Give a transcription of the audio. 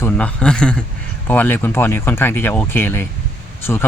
ทุนเนาะ เพราะว่าเลขคุณพ่อนี่ค่อนข้างที่จะโอเคเลย สูตร